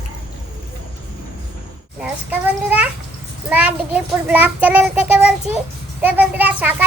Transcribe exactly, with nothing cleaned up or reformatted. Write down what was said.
নমস্কার বন্ধুরা, মা ডিগলিপুর ব্লগ চ্যানেল থেকে বলছি। তো বন্ধুরা, সকাল।